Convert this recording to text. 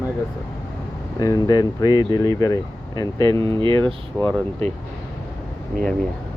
And then free delivery and 10 years warranty. Mia Mia.